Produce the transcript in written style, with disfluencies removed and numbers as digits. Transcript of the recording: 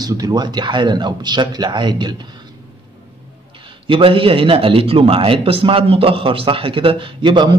دلوقتي حالا أو بشكل عاجل. يبقى هي هنا قالت له ميعاد، بس ميعاد متأخر، صح كده؟ يبقى ممكن.